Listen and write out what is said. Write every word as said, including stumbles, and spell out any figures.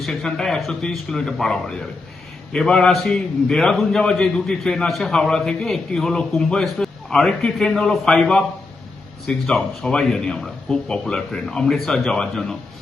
সেকশনটায় একশো তিরিশ কিলোমিটার পার আওয়ারে যাবে। এবার আসি দেরাদুন যাওয়ার যে দুটি ট্রেন আছে হাওড়া থেকে, একটি হলো কুম্ভ এক্সপ্রেস, আরেকটি ট্রেন হলো five up six down, সবাই জানি আমরা, খুব পপুলার ট্রেন অমৃতসর যাওয়ার জন্য।